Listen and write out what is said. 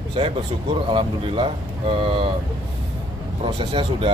Saya bersyukur, alhamdulillah prosesnya sudah.